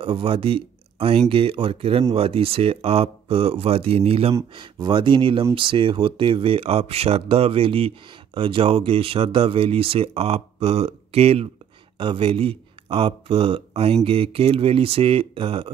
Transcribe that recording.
वादी आएंगे और किरण वादी से आप वादी नीलम, वादी नीलम से होते हुए आप शारदा वैली जाओगे। शारदा वैली से आप केल वैली आप आएंगे। केल वैली से।